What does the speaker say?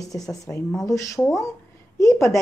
Вместе со своим малышом и подарить.